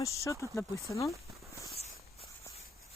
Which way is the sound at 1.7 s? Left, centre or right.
Left.